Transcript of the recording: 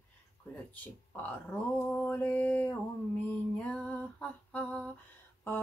Ключи, пароли у меня, ха-ха.